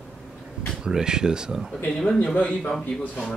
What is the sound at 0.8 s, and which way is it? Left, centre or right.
Speech, centre.